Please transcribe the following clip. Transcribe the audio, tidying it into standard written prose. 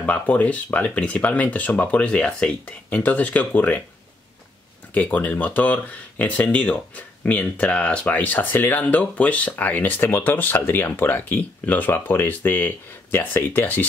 Vapores, ¿vale? Principalmente son vapores de aceite. Entonces, ¿qué ocurre? Que con el motor encendido, mientras vais acelerando, pues en este motor saldrían por aquí los vapores de aceite. Así.